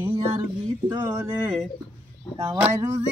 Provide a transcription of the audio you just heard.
আর ভিতরে কামাই রুজি।